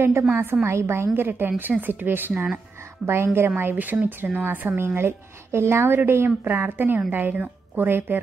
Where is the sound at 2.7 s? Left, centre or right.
Right.